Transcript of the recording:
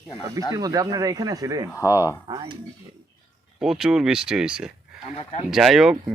বৃষ্টির মধ্যে আপনারা এখানে ছিলেন? হ্যাঁ, প্রচুর বৃষ্টি হয়েছে। যাই হোক।